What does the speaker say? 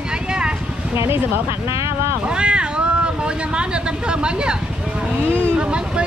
ថ្ងៃនេះសម្បូរខាត់ណាបង អូមកញ៉ាំមកនេះតាមធ្វើមិញមិញ។